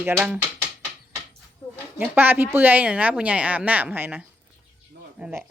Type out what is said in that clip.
กำลัง ยังปลาพี่เปื่อยน่ะนะ พ่อใหญ่อาบน้ำให้นะ นั่นแหละ